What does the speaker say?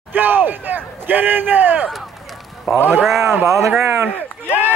Go! Get in there! Ball on the ground, ball on the ground. Yeah!